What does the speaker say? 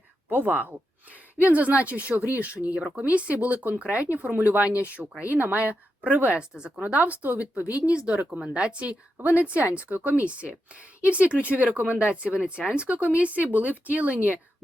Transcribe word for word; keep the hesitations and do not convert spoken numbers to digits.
Повагу. Він зазначив, що в рішенні Єврокомісії були конкретні формулювання, що Україна має привести законодавство у відповідність до рекомендацій Венеціанської комісії. І всі ключові рекомендації Венеціанської комісії були втілені.